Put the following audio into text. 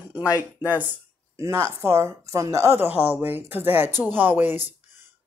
Like, that's not far from the other hallway, because they had two hallways.